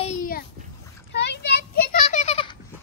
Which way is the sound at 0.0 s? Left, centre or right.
Left.